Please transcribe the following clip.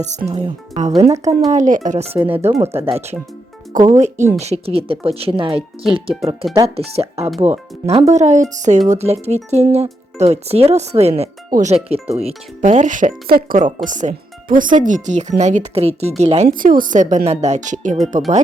Весною. А ви на каналі Рослини дому та дачі. Коли інші квіти починають тільки прокидатися або набирають силу для квітіння, то ці рослини уже квітують. Перше – це крокуси. Посадіть їх на відкритій ділянці у себе на дачі, і ви побачите,